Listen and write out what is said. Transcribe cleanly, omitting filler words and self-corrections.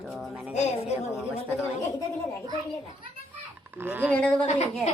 তো ম্যানেজারের সেরকম অবস্থা নয়।